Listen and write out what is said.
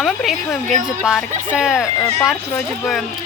А ми приїхали в Гедді парк. Це парк, вроде бы.